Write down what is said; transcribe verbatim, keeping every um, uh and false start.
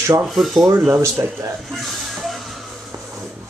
Strong foot forward, and I respect that.